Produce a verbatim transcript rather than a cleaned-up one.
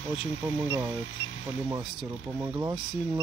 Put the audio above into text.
Очень помогает. Полимастеру помогла сильно.